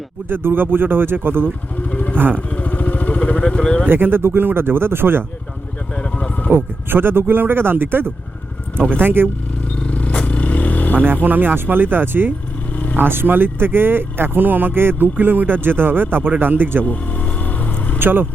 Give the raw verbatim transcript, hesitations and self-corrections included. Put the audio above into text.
যে দুর্গা পুজোটা হয়েছে কত দূর? হ্যাঁ, দু কিলোমিটার চলে যাবেন। এখান থেকে দু কিলোমিটার যাবো, তাই তো? সোজা? ডান দিকে একটা এরকম রাস্তা। ওকে, সোজা দু কিলোমিটারকে ডান দিক, তাই তো? ওকে, thank you. মানে এখন আমি আসমালিতে আছি, আসমালির থেকে এখনও আমাকে দু কিলোমিটার যেতে হবে, তারপরে ডান দিক যাব। চলো।